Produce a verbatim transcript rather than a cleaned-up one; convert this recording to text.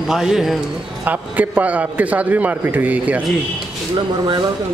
भाई हैं हम लोग। आपके आपके साथ भी मारपीट हुई है क्या? जी।